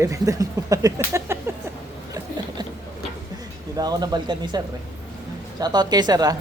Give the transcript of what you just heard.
Bebenta mo pa rin. Hindi na ako nabalkan ni sir eh. Shoutout kay sir ah.